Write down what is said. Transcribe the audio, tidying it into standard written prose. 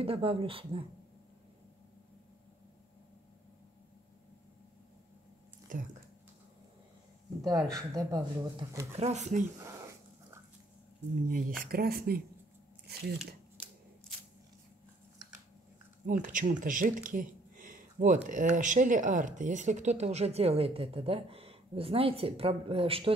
Добавлю сюда. Так. Дальше добавлю вот такой красный. У меня есть красный цвет. Он почему-то жидкий. Вот, Шелли Арт. Если кто-то уже делает это, да, вы знаете, что